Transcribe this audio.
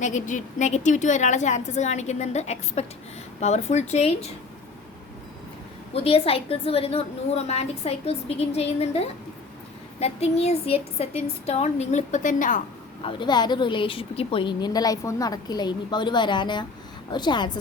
Negativity വരാനുള്ള chances കാണിക്കുന്നുണ്ട്. Expect powerful change. പുതിയ സൈക്കിൾസ് വരുന്നു. New romantic cycles begin ചെയ്യുന്നുണ്ട്. Nothing is yet set in stone. നിങ്ങളിപ്പോൾ തന്നെ അവർ വേറെ റിലേഷൻഷിപ്പിലേക്ക് പോയി, ഇനി എന്റെ ലൈഫൊന്നും നടക്കില്ല, ഇനിയിപ്പോൾ അവർ വരാൻ ഒരു ചാൻസസ്.